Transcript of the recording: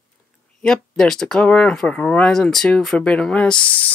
Yep, there's the cover for Horizon 2 Forbidden West.